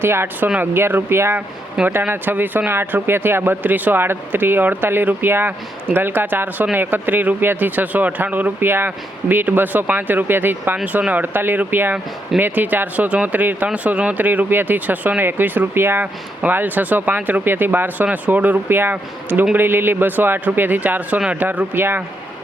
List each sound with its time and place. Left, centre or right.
0.0 s speech: right
2.0 s speech: right
16.4 s speech: right
18.7 s speech: right
21.8 s speech: right